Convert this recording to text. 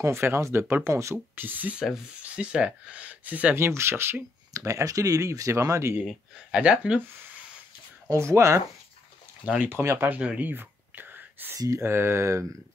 conférence de Paul Ponceau. Puis si ça vient vous chercher, ben achetez les livres. C'est vraiment des. À date, là, on voit, hein, dans les premières pages d'un livre, si.